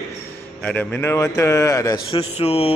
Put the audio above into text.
Ada mineral water, ada susu.